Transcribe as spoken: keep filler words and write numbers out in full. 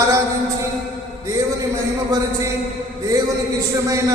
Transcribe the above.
ఆరాధించి, దేవుని మహిమపరిచి, దేవునికి ఇష్టమైన.